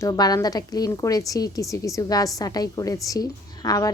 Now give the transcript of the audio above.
তো বারান্দাটা ক্লিন করেছি, কিছু কিছু গাছ ছাঁটাই করেছি। আবার।